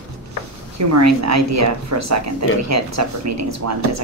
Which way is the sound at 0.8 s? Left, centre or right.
Right.